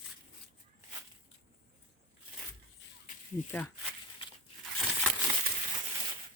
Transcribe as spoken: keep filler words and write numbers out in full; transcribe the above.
นี่จ้ะ